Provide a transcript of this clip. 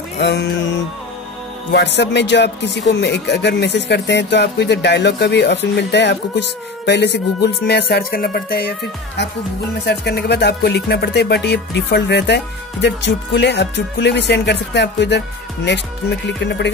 WhatsApp में जो आप किसी को अगर मैसेज करते हैं तो आपको इधर डायलॉग का भी ऑप्शन मिलता है। आपको कुछ पहले से गूगल में सर्च करना पड़ता है या फिर आपको गूगल में सर्च करने के बाद आपको लिखना पड़ता है, बट ये डिफॉल्ट रहता है। इधर चुटकुले, आप चुटकुले भी सेंड कर सकते हैं। आपको इधर नेक्स्ट में क्लिक करना पड़ेगा।